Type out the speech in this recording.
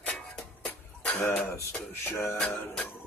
Cast a shadow.